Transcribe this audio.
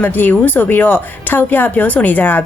မပြေဘူးဆိုပြီးတော့ထောက်ပြပြောဆိုနေကြတာ။